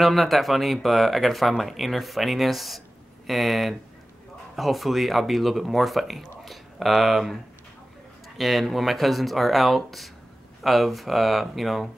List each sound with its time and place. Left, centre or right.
0.0 s speech: centre
8.4 s speech: centre